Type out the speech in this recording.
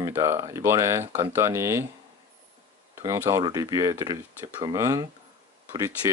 입니다. 이번에 간단히 동영상으로 리뷰해 드릴 제품은 브리츠.